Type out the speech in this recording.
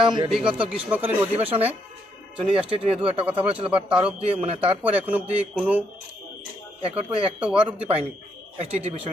বিগত গ্রীষ্মকালীন অধিবেশনে যিনি এসটিটি নিয়ে দু একটা কথা বলেছিল, বাট তার অবধি মানে তারপর এখন অবধি কোনো একটা ওয়ার্ড অবধি পাইনি এসটিটি বিষয়।